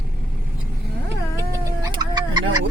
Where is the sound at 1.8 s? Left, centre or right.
Centre.